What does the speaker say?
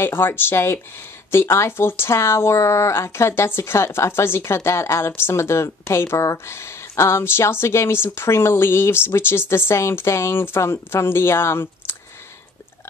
Heart shape. The Eiffel Tower, I fuzzy cut that out of some of the paper. She also gave me some Prima leaves, which is the same thing from the